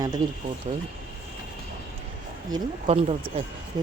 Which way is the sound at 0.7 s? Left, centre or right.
Right.